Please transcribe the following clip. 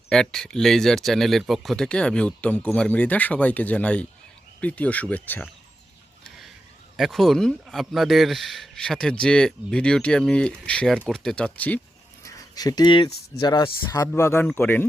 At laser চ্যানেলের পক্ষ থেকে আমি উত্তম কুমার মৃধা সবাইকে জানাই প্রীতি ও শুভেচ্ছা। এখন আপনাদের সাথে যে ভিডিওটি আমি শেয়ার করতে চাচ্ছি সেটি যারা ছাদ বাগান করেন।